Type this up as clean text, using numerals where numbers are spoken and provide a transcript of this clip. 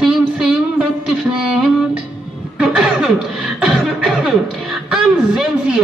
Same, same, but different. I'm Zenzi.